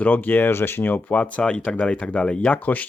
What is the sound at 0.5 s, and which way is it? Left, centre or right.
Speech, left.